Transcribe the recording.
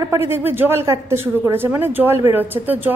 তারপরে দেখবে জল কাটতে শুরু করেছে, মানে জল বেরোচ্ছে। তো জল।